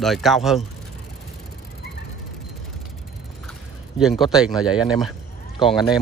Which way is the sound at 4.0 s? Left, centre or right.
Centre.